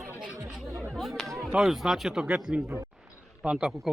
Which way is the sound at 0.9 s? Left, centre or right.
Centre.